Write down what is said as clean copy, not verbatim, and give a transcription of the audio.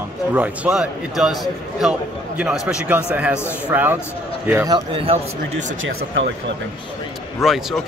Right. But it does help, you know, especially guns that has shrouds. Yeah. It helps reduce the chance of pellet clipping. Right. Okay.